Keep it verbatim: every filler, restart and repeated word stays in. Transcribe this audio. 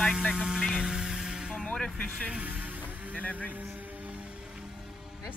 Flight like a plane for more efficient deliveries. This